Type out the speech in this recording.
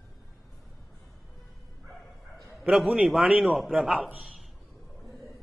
પ્રભુની વાણીનો પ્રભાવ.